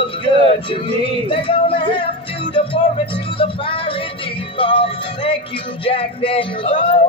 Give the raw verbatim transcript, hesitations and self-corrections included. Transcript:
Good to me. They're gonna have to deport me to the fiery deep. Oh, thank you, Jack Daniels. Oh.